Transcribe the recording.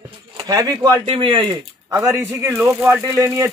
Heavy quality में है ये। अगर इसी की लो क्वालिटी लेनी है।